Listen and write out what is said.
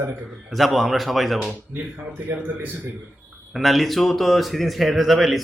যাবো, আমরা সবাই যাবো। নীলফামারীতে গেলে তো লিচু খাইবে। না, লিচু তো সিজন শেষ হয়ে যাবে। লিচু।